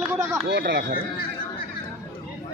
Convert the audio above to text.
କୋଉଟା ଲେଖା ରେ?